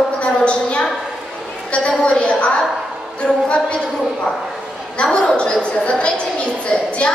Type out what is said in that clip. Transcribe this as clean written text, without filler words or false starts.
Року народження, категорія А, друга підгрупа. Нагороджується за третє місце.